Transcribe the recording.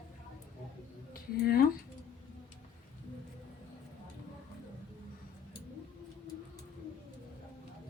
Yeah.